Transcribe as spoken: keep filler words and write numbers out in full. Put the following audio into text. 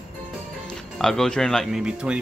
I'll go train like maybe twenty.